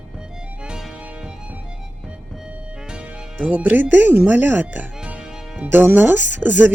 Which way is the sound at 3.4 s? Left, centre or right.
Right.